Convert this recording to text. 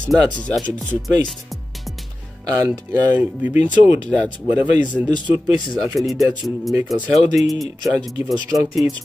It's not, it's actually toothpaste. And we've been told that whatever is in this toothpaste is actually there to make us healthy, trying to give us strong teeth.